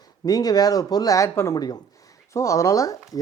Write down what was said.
நீங்கள் வேறு ஒரு பொருளை ஆட் பண்ண முடியும். ஸோ அதனால்.